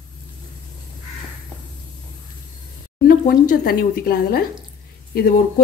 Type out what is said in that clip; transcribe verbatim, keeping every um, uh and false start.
இன்னும் கொஞ்சம் தண்ணி ஊற்றிக்கலாம் அதில். இது ஒரு